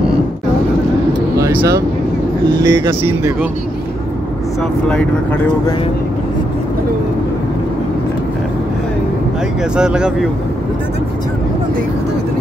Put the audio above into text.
भाई साहब ले का सीन देखो, सब फ्लाइट में खड़े हो गए हैं। भाई कैसा लगा व्यू?